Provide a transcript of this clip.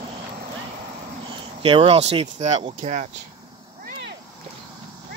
Okay, we're gonna see if that will catch.